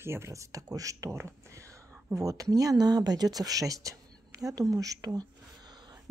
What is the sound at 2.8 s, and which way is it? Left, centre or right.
A woman's voice, right.